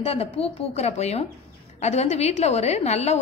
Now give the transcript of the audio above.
அந்த பூ பூக்கிறப்பையும் அது வந்து வீட்டில் ஒரு நல்ல